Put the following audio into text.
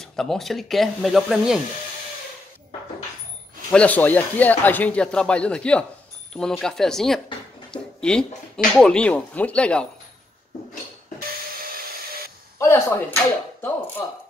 Tá bom? Se ele quer, melhor pra mim ainda. Olha só, e aqui a gente ia trabalhando aqui, ó, tomando um cafezinho e um bolinho, ó, muito legal. Olha só, gente, aí, ó, então, ó,